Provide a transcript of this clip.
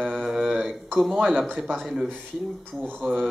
Comment elle a préparé le film pour